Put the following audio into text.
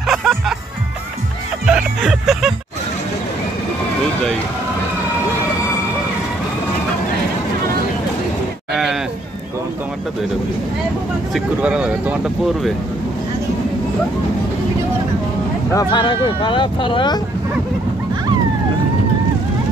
হ্যাঁ, তোমারটা ধরে সিক্কুর ভাড়া লাগে, তোমারটা পড়বে। ফাড়া কই, ফাড়া ফাড়া।